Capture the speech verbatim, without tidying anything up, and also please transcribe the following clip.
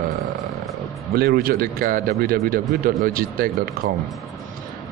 Boleh rujuk dekat w w w dot logitech dot com.